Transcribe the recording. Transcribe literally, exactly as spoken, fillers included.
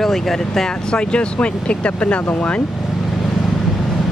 Really good at that. So I just went and picked up another one.